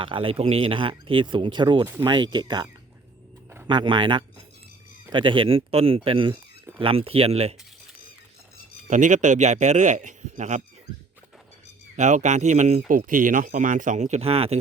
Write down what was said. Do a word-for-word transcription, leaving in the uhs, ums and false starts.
อะไรพวกนี้นะฮะที่สูงชะลูดไม่เกะกะ มากมายนัก ก็จะเห็นต้นเป็นลำเทียนเลย ตอนนี้ก็เติบใหญ่ไปเรื่อยนะครับ แล้วการที่มันปลูกถี่เนาะประมาณ สองจุดห้า ถึง